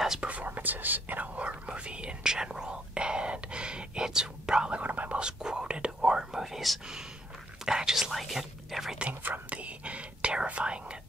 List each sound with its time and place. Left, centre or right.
0.2 s whispering: right
4.8 s whispering: right
5.1 s whispering: centre
6.4 s whispering: centre
9.5 s whispering: right